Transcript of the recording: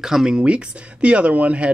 Coming weeks. The other one had